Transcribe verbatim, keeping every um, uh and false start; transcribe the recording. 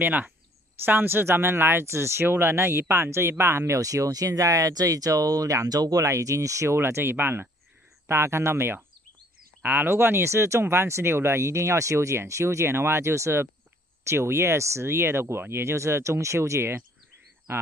边了。上次咱们来只修了那一半，这一半还没有修。现在这一周两周过来已经修了这一半了，大家看到没有？啊，如果你是种番石榴的，一定要修剪。修剪的话就是九月、十月的果，也就是中秋节。啊。